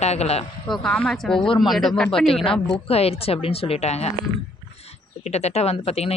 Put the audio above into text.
ஆகலை. ஓ, காமாட்சி. ஒவ்வொரு மண்டபமும் பார்த்தீங்கன்னா புக் ஆயிடுச்சு அப்படின்னு சொல்லிட்டாங்க. கிட்டத்தட்ட வந்து பார்த்திங்கன்னா.